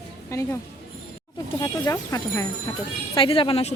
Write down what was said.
পানি খাও। একটু হাঁটো, যাও, হাঁটো, হ্যাঁ হাঁটো, সাইডে যাবা না।